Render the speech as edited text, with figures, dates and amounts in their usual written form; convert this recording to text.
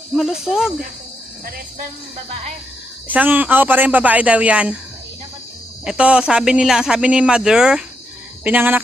Malusog. Pares bang babae? Isang, oh, parehong babae daw yan. Ito, sabi nila, sabi ni mother, pinanganak.